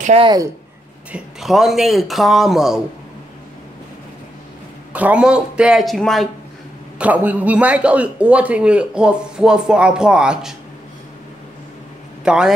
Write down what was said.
K. Her name is Carmo. Carmo said she might we might go order for our part. Donna.